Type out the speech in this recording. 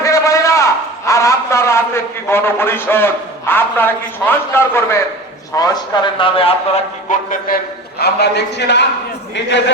পাই না। আর আপনারা আছেন কি গণপরিষদ, আপনারা কি সংস্কার করবেন? সংস্কারের নামে আপনারা কি করতেছেন আমরা দেখছি না। নিজেদের।